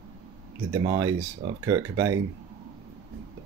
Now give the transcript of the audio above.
The demise of Kurt Cobain.